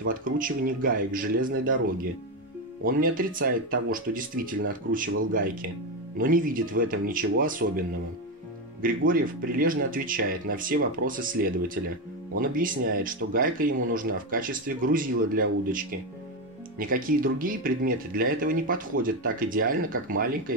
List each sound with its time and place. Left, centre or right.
0.0 s speech: right
2.8 s speech: right
8.8 s speech: right